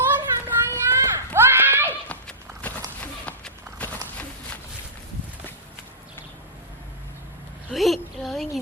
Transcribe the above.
ทำอะไรอ่ะ เฮ้ย เราได้ยิน